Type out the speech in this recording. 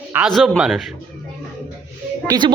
আজব মানুষ। কিছু।